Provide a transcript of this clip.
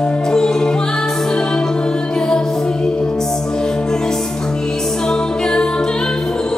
Pourquoi ce regard fixe, l'esprit sans garde-fou?